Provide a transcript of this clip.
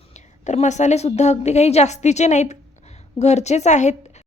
तर मसालेसुद्धा अगदी काही जास्तीचे नाहीत, घरचेच आहेत.